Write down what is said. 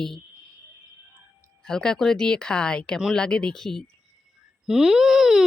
হালকা করে দিয়ে খাই, কেমন লাগে দেখি। হুম।